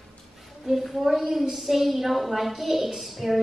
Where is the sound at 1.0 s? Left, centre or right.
Centre.